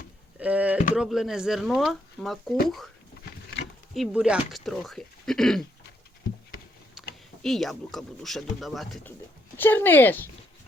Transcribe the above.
Дроблене зерно, макух і буряк трохи. І яблука буду ще додавати туди. Черниш!